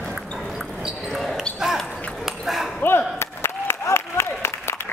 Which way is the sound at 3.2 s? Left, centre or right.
Left.